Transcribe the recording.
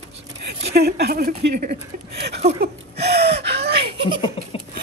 Get out of here. Hi.